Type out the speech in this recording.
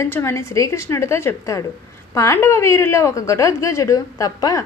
శ్రీకృష్ణుడితో చెప్తాడు. పాండవ వీరుల్లో ఒక ఘటోత్కచుడు తప్ప.